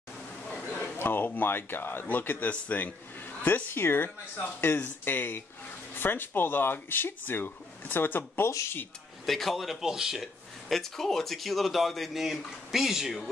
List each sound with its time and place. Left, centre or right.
0.7 s speech: left
9.2 s speech: centre